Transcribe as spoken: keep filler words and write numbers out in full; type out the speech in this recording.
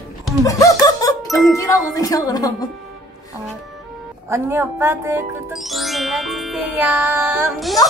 연기라고 생각을 하고. 어, 언니 오빠들 구독 좀 눌러주세요.